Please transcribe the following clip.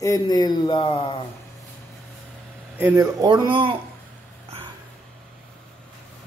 En el horno.